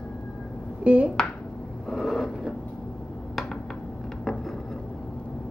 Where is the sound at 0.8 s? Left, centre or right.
Right.